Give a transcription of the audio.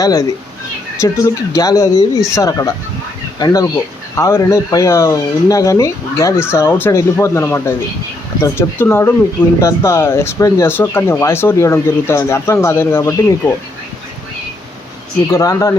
అది చెట్టులకి గాలి అనేది ఇస్తారు అక్కడ. ఎండలకు ఆవిరి అనేది పై ఉన్నా కానీ గాలి ఇస్తారు, అవుట్ సైడ్ వెళ్ళిపోతుంది అనమాట. అది అతను చెప్తున్నాడు, మీకు ఇంటంతా ఎక్స్ప్లెయిన్ చేస్తూ, కానీ వాయిస్ ఓవర్ ఇవ్వడం జరుగుతుంది, అర్థం కాదని కాబట్టి మీకు రాను రాను.